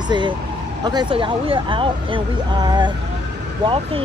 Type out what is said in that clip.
Said, okay, so y'all, we are out and we are walking.